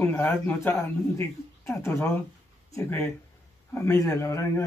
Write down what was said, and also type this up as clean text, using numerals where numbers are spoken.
Kunkaa nuu tsa'a nti tatu so, chi kue familia lo ra inka.